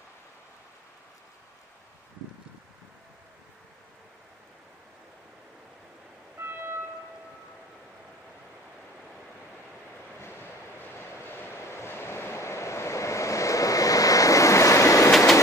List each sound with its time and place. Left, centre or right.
6.3 s music: right
10.2 s vehicle: left